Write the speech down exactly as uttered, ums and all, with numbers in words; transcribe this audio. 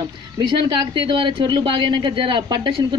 Machine Kakatiya ద్వారా చెరువులు బాగైనాక జర పడ్డ చినుకు.